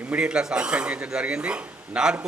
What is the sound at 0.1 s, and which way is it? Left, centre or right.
Speech, centre.